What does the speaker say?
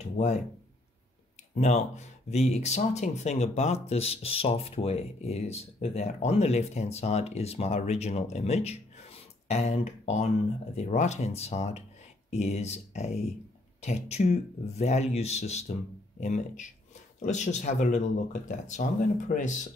Away. Now, the exciting thing about this software is that on the left-hand side is my original image, and on the right-hand side is a tattoo value system image. So let's just have a little look at that. So I'm going to press